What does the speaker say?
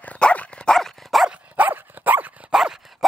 (no speech)